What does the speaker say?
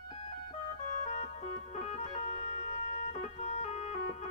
(no speech)